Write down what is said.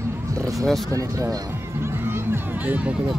Refresco nuestra. Aquí hay un poco de